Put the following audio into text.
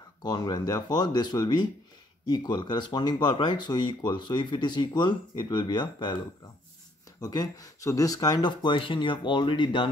Congruent. Therefore, this will be equal, corresponding part, right? So equal. So if it is equal, it will be a parallelogram. Okay, so this kind of question you have already done.